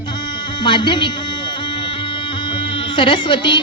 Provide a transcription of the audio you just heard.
माध्यमिक Saraswati.